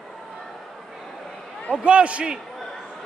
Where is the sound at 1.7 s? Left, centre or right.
Right.